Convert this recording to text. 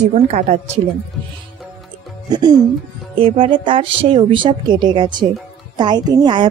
জীবন কাটাচ্ছিলেন। এবারে তার সেই অভিশাপ কেটে গেছে, তাই তিনি।